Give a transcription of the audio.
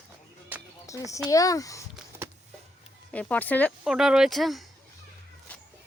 ট্রিসিয়া, এই পার্সেলের অর্ডার রয়েছে।